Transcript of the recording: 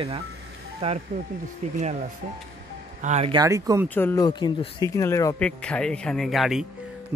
না, তারপরেও কিন্তু সিগন্যাল আছে। আর গাড়ি কম চললেও কিন্তু সিগন্যালের অপেক্ষায় এখানে গাড়ি।